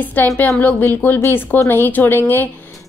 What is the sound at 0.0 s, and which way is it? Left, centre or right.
A woman's voice, left.